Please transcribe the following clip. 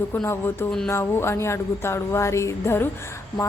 నవ్వుతూ ఉన్నావు అని అడుగుతాడు. వారి ఇద్దరు.